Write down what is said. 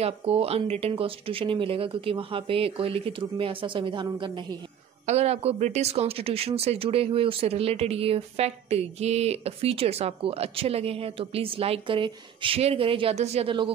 आपको unwritten constitution ही मिलेगा, क्योंकि वहाँ पे कोई लिखित रूप में ऐसा संविधान उनका नहीं है। अगर आपको ब्रिटिश कॉन्स्टिट्यूशन से जुड़े हुए उससे रिलेटेड ये फैक्ट, ये फीचर्स आपको अच्छे लगे हैं तो प्लीज़ लाइक करें, शेयर करें, ज़्यादा से ज़्यादा लोगों।